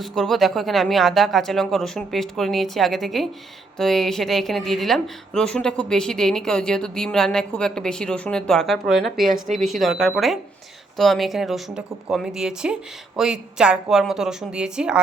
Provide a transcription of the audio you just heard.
করব। দেখো এখানে আমি আদা, কাঁচা লঙ্কা, রসুন পেস্ট করে নিয়েছি আগে থেকেই, তো সেটা এখানে দিয়ে দিলাম। রসুনটা খুব বেশি দেইনি, যেহেতু ডিম রান্নায় খুব একটা বেশি রসুনের দরকার পড়ে না, পেঁয়াজটাই বেশি দরকার পড়ে। তো আমি এখানে রসুনটা খুব কমই দিয়েছি, ওই 4 কোয়ার মতো রসুন দিয়েছি।